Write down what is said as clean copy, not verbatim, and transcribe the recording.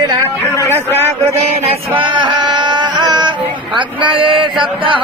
కృతేన స్వాహా. అగ్నయే సప్త.